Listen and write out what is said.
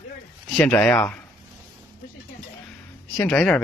现摘呀？不是现摘。现摘点呗。